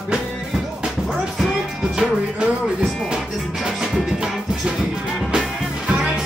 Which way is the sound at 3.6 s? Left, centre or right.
Centre.